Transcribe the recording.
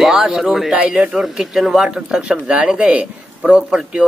Washroom, toilet और kitchen water तक सब जान गए। प्रॉपर्टी।